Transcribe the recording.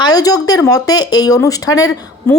আয়োজকদের মতে এই অনুষ্ঠানের মূল